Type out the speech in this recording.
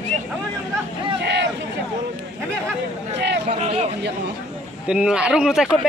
Tin la rung te kut.